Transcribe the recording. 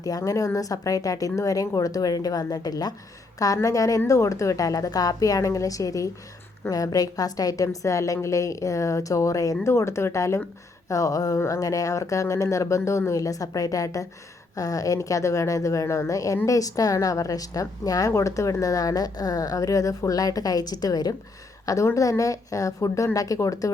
അങ്ങനെ ഒന്നും സെപ്പറേറ്റായിട്ട് ഇന്ന് വരെയും കൊടുത്തു വിടേണ്ടി വന്നിട്ടില്ല. കാരണം ഞാൻ എന്ത് കൊടുത്തു വിട്ടാലും, അത് കാപ്പിയാണെങ്കിലും ശരി, ബ്രേക്ക്ഫാസ്റ്റ് ഐറ്റംസ് അല്ലെങ്കിൽ ചോറ്, എന്ത് കൊടുത്തു വിട്ടാലും അങ്ങനെ അവർക്ക് അങ്ങനെ നിർബന്ധമൊന്നുമില്ല സെപ്പറേറ്റായിട്ട് എനിക്കത് വേണം ഇത് വേണമെന്ന്. എന്റെ ഇഷ്ടമാണ് അവരുടെ ഇഷ്ടം. ഞാൻ കൊടുത്തു വിടുന്നതാണ്, അവരും അത് ഫുള്ളായിട്ട് കഴിച്ചിട്ട് വരും. അതുകൊണ്ട് തന്നെ ഫുഡ് ഉണ്ടാക്കി കൊടുത്തു.